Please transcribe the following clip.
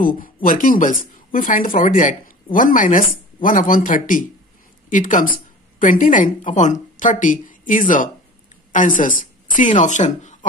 Working bulbs, we find the probability that 1 minus 1 upon 30, it comes 29 upon 30 is the answers. See in option.